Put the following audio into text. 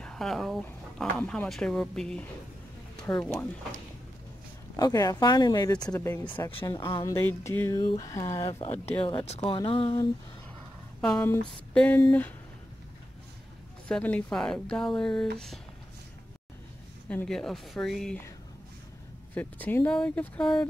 how much they will be per one. Okay, I finally made it to the baby section. They do have a deal that's going on. Spend $75 and get a free $15 gift card.